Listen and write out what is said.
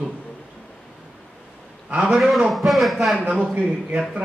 അവരോടൊപ്പം എത്താൻ നമുക്ക് എത്ര